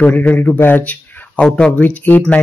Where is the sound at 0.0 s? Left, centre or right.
Centre.